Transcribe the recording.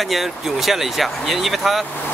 年涌现了一下，因为它。